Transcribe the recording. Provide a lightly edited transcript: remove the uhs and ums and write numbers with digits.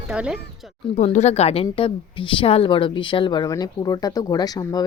তাহলে বন্ধুরা, গার্ডেনটা বিশাল বড়, বিশাল বড়, মানে পুরোটা তো ঘোরা সম্ভব।